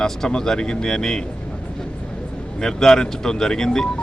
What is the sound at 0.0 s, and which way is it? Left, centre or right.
Speech, centre.